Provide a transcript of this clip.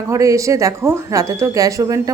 ঘরে এসে দেখো রাতে তো গ্যাস ওভেনটা।